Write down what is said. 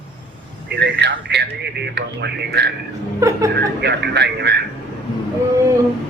ที่ได้300,000นี่ดีบ่งวดนี้นะ ยอดไล่มา อืม